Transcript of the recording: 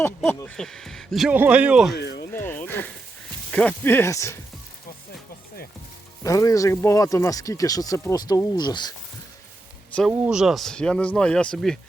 Йо-моє! Воно, воно. Капець! Коси, коси. Рижих багато наскільки, що це просто ужас. Це ужас. Я не знаю, я собі.